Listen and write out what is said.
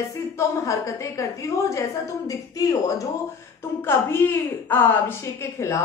जैसी तुम हरकतें करती हो, जैसा तुम दिखती हो, जो तुम कभी अभिषेक के खिलाफ।